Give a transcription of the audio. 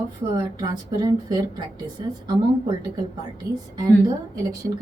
Of transparent, fair practices among political parties and the Election.